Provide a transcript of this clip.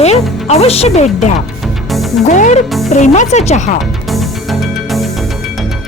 अवश्य भेट द्या. गोड प्रेमाचा चहा.